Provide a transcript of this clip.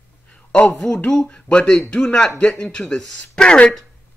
of voodoo, but they do not get into the spirit.